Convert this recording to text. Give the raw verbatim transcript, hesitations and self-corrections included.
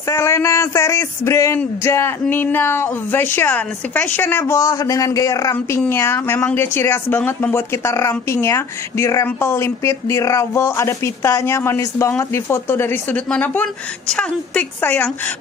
Selena series brand Danina Fashion, si fashionable dengan gaya rampingnya. Memang dia ciri khas banget membuat kita ramping ya. Di rempel limpit, di ravel ada pitanya, manis banget di foto dari sudut manapun, cantik sayang.